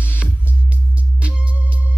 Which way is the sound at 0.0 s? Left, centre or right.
Right.